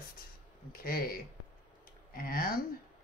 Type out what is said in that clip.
Okay. And